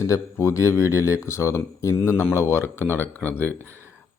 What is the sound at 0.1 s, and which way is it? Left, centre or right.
Speech, left.